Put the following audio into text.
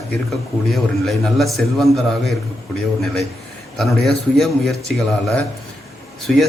இருக்கக்கூடிய ஒரு நிலை, நல்ல செல்வந்தராக இருக்கக்கூடிய ஒரு நிலை, தன்னுடைய சுய முயற்சிகளால் சுய